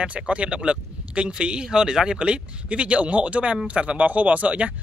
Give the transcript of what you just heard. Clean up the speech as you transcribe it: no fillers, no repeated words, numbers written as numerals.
Em sẽ có thêm động lực, kinh phí hơn để ra thêm clip. Quý vị nhớ ủng hộ giúp em sản phẩm bò khô bò sợi nhá.